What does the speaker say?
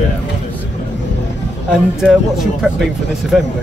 And what's your prep been for this event?